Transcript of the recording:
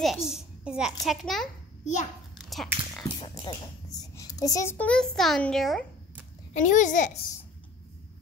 This is that Tecna? Yeah. Tecna from the This is Blue Thunder. And who is this?